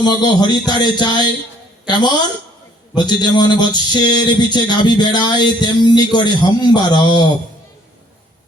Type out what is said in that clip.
Mug হরিতারে চায়। কেমন বলছে, যেমন বৎসের পিছে গাভী বেড়ায় তেমনি করে হাম্বা রব।